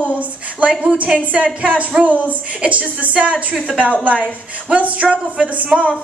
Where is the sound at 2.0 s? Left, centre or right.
Right.